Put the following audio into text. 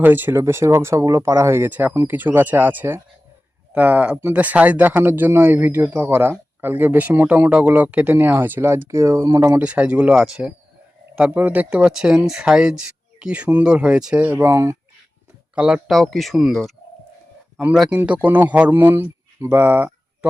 হয়েছিল, বেশিরভাগ সবগুলো পাড়া হয়ে গেছে, এখন কিছু গাছে আছে। তা আপনাদের সাইজ দেখানোর জন্য এই ভিডিওটা করা। কালকে বেশি মোটা মোটাগুলো কেটে নেওয়া হয়েছিল, আজকে মোটামুটি সাইজগুলো আছে। তারপরে দেখতে পাচ্ছেন সাইজ কি সুন্দর হয়েছে এবং কালারটাও কি সুন্দর। আমরা কিন্তু কোনো হরমোন বা